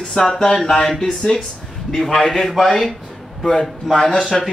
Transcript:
आता है, 96 divided by -30।